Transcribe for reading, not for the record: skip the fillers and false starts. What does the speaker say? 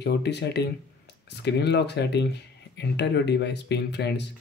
Security setting, screen lock setting, enter your device pin friends.